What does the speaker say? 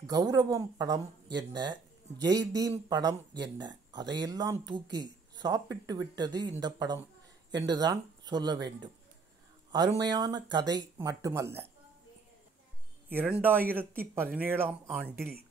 கௌரவம் படம் என்ன, ஜெய்பீம் படம் என்ன, அதையெல்லாம் தூக்கி சாப்பிட்டு விட்டது இந்த படம் என்றுதான் சொல்ல வேண்டும். அருமையான கதை மட்டுமல்ல. 2017ஆம் ஆண்டில்.